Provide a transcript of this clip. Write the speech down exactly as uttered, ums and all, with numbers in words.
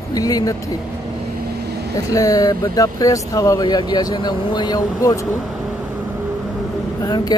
ખુલ્લી નથી, એટલે બધા ફ્રેશ થવા વયા ગયા છે અને હું અહીંયા ઊભો છું, કારણ કે.